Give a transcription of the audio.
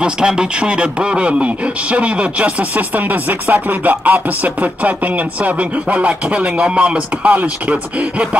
Can be treated brutally. Shitty, the justice system does exactly the opposite, protecting and serving more like killing our mama's college kids. Hip